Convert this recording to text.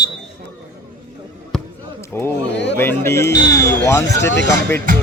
ও ভেন্ডি ওয়ান স্টেপে কমপ্লিট।